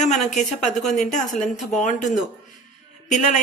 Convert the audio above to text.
మనం కెచప్ అద్దుకొని తింటే అసలు ఎంత బాగుంటుందో. పిల్లలు.